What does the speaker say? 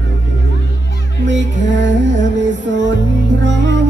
ไม่แค่ไม่สนเพราะ